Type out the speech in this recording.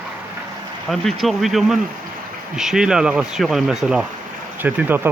Hani birçok videomun şeyle alakası yok hani mesela Çetin Tatar.